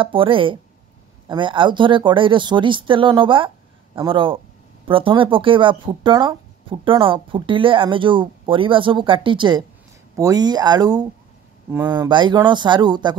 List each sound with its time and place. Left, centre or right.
0.0 s speech: right